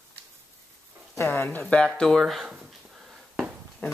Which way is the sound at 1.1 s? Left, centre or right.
Left.